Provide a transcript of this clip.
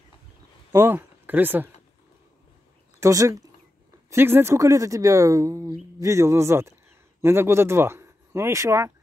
О, крыса. Ты уже фиг знает, сколько лет я тебя видел назад. Наверное, года два. Ну и что?